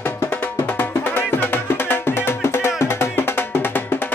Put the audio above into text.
(no speech)